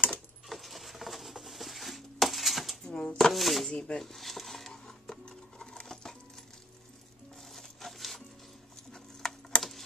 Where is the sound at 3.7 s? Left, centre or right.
Left.